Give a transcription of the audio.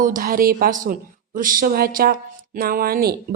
धारेपासून वृषभाच्या नावाने.